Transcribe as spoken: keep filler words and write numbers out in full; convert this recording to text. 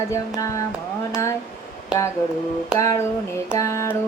જમના મનાય, કાગડું કાળું ને કાળું.